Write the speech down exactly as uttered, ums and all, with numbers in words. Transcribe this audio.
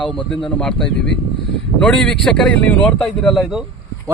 ನಾವು ಮೊದಲಿಂದನೂ ಮಾಡ್ತಾ ಇದ್ದೀವಿ. ನೋಡಿ ವೀಕ್ಷಕರೇ, ಇಲ್ಲಿ ನೀವು ನೋಡ್ತಾ ಇದ್ದೀರಲ್ಲ, ಇದು.